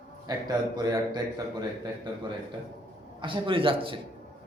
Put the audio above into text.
একটার পরে একটা, একটার পরে একটা, একটার পরে একটা, আশা করি যাচ্ছে।